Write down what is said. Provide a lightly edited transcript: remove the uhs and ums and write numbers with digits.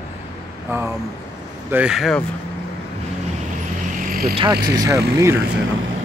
The taxis have meters in them.